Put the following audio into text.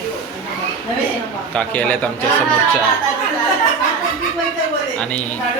काकी आल्यात आमच्या समोरच्या आणि.